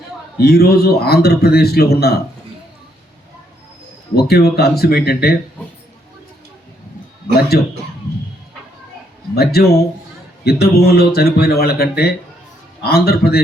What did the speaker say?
ఈరోజు ఆంధ్రప్రదేశ్లో ఉన్న ఒకే ఒక అంశం ఏంటంటే మద్యం. మద్యం యుద్ధ భూముల్లో చనిపోయిన వాళ్ళకంటే ఆంధ్రప్రదేశ్.